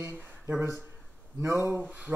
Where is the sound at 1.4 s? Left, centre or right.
Right.